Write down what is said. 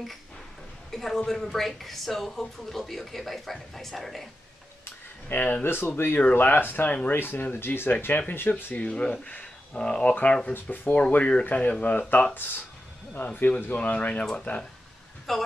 We've had a little bit of a break, so hopefully it'll be okay by Friday, by Saturday. And this will be your last time racing in the GSAC Championships. You've all conference before. What are your kind of thoughts, feelings going on right now about that? About